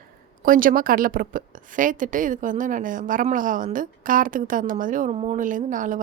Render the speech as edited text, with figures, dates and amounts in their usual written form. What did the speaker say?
கொஞ்சமாக கடலைப்பருப்பு சேர்த்துட்டு இதுக்கு வந்து நான் வரமிளகா வந்து காரத்துக்கு தகுந்த மாதிரி ஒரு 3லேருந்து 4.